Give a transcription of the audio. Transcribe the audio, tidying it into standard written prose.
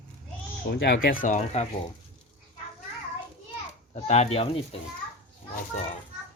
ผมจะเอาแค่สองครับผม ถ้าตาเดียวมันนี่ตึงเอาสอง